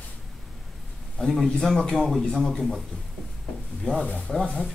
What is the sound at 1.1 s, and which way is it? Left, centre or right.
A man's voice, centre.